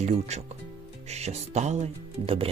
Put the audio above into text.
Злючок, що стали добрячими.